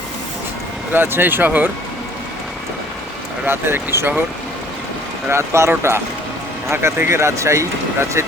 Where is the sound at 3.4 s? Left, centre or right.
Right.